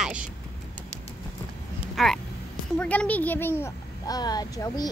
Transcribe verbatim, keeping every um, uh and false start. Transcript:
All right. We're gonna be giving uh, Joey.